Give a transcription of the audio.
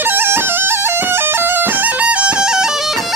(no speech)